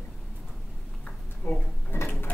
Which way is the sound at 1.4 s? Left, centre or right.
Left.